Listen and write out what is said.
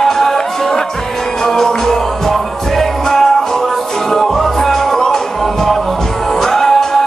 Take my horse to the old town road. I'm gonna ride.